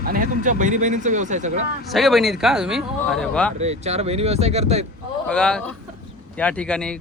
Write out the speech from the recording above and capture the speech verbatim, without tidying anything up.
आणि हे तुमच्या बहिणी बहिणींचा व्यवसाय सगळा? सगळे बहिणी आहेत का तुम्ही? अरे वा. अरे, चार बहिणी व्यवसाय करतायत. बघा, या ठिकाणी.